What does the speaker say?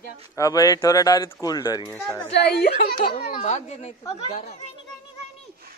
अब ये ठोरा डारी तो कुल डरी है सारे। सही है। भाग गए नहीं तो।